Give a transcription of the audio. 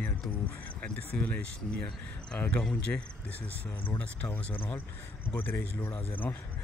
Near to and this village near Gahunje. This is Lotus Towers and all, Godrej Lotus and all.